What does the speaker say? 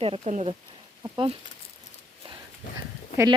ഇറക്കുന്നത്. അപ്പം എല്ലാ.